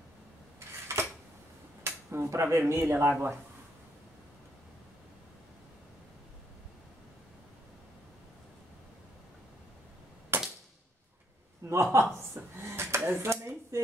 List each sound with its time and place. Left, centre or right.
0.6 s dishes: right
1.8 s a sound: right
2.7 s a man's voice: right
10.3 s cap gun: right
11.6 s speech: right